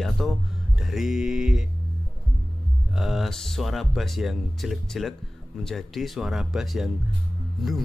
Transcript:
Atau dari suara bass yang jelek-jelek menjadi suara bass yang.